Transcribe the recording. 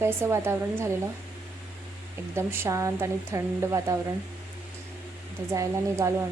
काहीसं वातावरण झालेलं, एकदम शांत आणि थंड वातावरण. आता जायला निघालो.